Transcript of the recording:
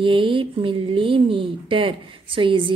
8 millimeter. So is.